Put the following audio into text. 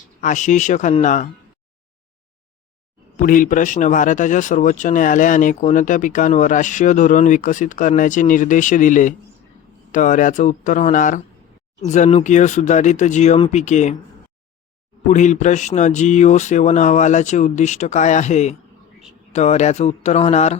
आशिष खन्ना. पुढील प्रश्न, भारताच्या सर्वोच्च न्यायालयाने कोणत्या पिकांवर राष्ट्रीय धोरण विकसित करण्याचे निर्देश दिले? तर याचं उत्तर होणार जनुकीय सुधारित जीएम पिके. पुढील प्रश्न, GEO 7 अहवालाचे उद्दिष्ट काय आहे? तर याचं उत्तर होणार.